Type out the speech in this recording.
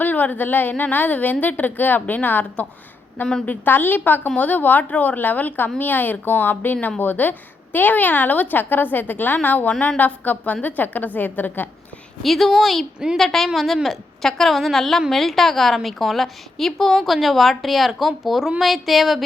வருதுல்ல, என்னென்னா இது வெந்துட்டுருக்கு அப்படின்னு அர்த்தம். நம்ம இப்படி தள்ளி பார்க்கும்போது வாட்ரு ஒரு லெவல் கம்மியாக இருக்கும் அப்படின்னும் போது தேவையான அளவு சர்க்கரை சேர்த்துக்கலாம். நான் 1.5 கப் வந்து சர்க்கரை சேர்த்துருக்கேன். இதுவும் இந்த டைம் வந்து சர்க்கரை வந்து நல்லா மெல்ட் ஆக ஆரம்பிக்கும்ல, இப்போவும் கொஞ்சம் வாட்ரியாக இருக்கும். பொறுமை தேவை.